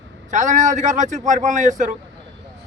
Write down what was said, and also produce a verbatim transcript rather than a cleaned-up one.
సాధారణ అధికారులు వచ్చి పరిపాలన చేస్తారు.